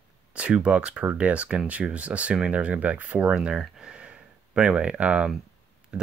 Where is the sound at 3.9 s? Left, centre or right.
Centre.